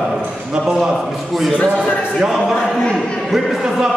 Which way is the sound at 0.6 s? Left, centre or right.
Centre.